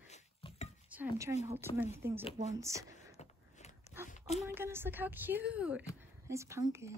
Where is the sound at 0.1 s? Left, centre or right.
Left.